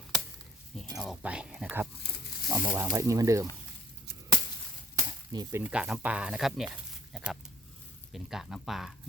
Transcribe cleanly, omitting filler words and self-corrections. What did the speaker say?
นี่เอาออกไปนะครับ เอามาวางไว้นี่เหมือนเดิม นี่เป็นกากน้ำปลานะครับเนี่ยนะครับ เป็นกากน้ำปลา